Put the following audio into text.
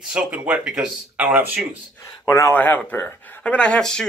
Soaking wet because I don't have shoes. Well, now I have a pair. I mean, I have shoes.